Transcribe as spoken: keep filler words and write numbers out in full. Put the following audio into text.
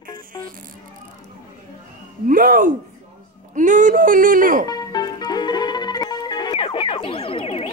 Move! No, no, no, no.